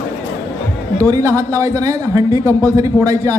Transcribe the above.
दोरीला हात लावायचा नाही, हंडी कंपल्सरी फोडायची आहे.